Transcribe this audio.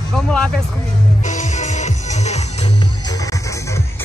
Vamos lá ver as comidas.